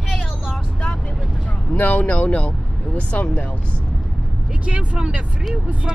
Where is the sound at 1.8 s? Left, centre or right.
Left.